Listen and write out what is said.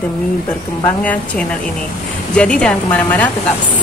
demi berkembangnya channel ini. Jadi jangan kemana-mana, tetap.